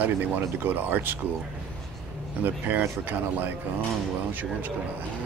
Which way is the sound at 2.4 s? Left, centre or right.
Right.